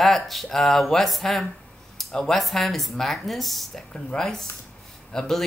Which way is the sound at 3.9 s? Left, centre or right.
Centre.